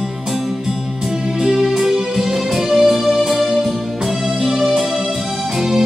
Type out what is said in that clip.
(no speech)